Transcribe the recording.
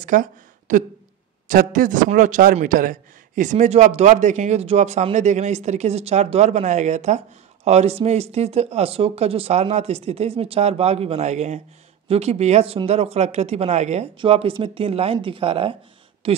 इसका तो 36.4 मीटर है। इसमें जो आप द्वार देखेंगे तो जो आप सामने देख रहे हैं इस तरीके से 4 द्वार बनाया गया था। और इसमें स्थित अशोक का जो सारनाथ स्थित है इसमें 4 बाग भी बनाए गए हैं जो कि बेहद सुंदर और कलाकृति बनाया गया है। जो आप इसमें 3 लाइन दिखा रहा है तो।